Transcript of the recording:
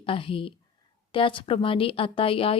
आहे. त्याचप्रमाणे आता या.